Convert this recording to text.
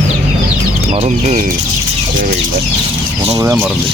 மருந்து தேவையில்லை, உணவு தான் மருந்து.